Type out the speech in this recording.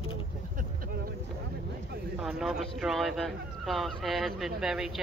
Our novice driver class here has been very